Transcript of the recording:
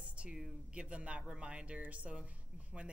To give them that reminder so when